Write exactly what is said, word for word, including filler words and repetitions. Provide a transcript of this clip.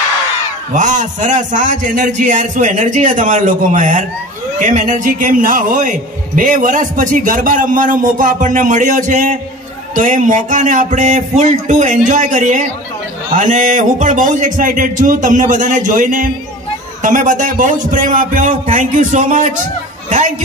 વાહ, સરસ. આ જ એનર્જી યાર. શું એનર્જી છે તમારા લોકોમાં યાર! કેમ એનર્જી કેમ ના હોય? બે વર્ષ પછી ગરબા રમવાનો મોકો આપણને મળ્યો છે, તો એ મોકાને આપણે ફૂલ ટુ એન્જોય કરીએ. અને હું પણ બહુ જ એક્સાઇટેડ છું તમને બધાને જોઈને. તમે બધાએ બહુ જ પ્રેમ આપ્યો. Thank you so much, thank you.